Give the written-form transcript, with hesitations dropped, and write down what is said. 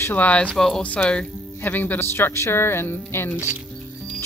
Socialize while also having a bit of structure and.